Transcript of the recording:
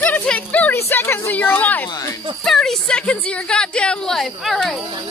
Gonna take 30 seconds of your life. 30 seconds of your goddamn life. All right.